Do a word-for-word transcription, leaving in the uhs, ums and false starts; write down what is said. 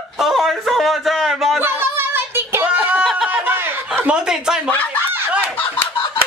好開心啊！真係幫喂喂喂喂，跌緊。喂喂喂，冇跌，真係冇跌。喂。